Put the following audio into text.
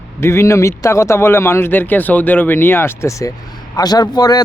বিভিন্ন মিথ্যা কথা বলে মানুষদেরকে সৌদি আরবে নিয়ে আসতেছে। আসার পরে।